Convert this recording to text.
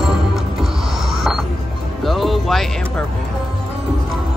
Gold, white, and purple.